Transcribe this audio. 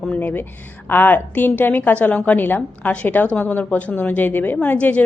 নেবে। আর 3টে আমি কাঁচা লঙ্কা নিলাম, আর সেটাও তোমাদের পছন্দ অনুযায়ী দেবে, মানে যে।